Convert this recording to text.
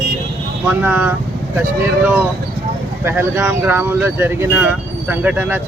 మొన్న కశ్మీర్లో పెహల్గాం గ్రామంలో జరిగిన సంఘటన.